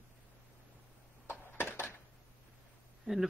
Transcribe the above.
And the